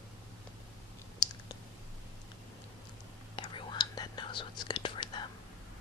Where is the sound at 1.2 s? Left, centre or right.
Centre.